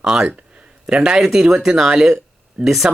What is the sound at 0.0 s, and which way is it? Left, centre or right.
Speech, centre.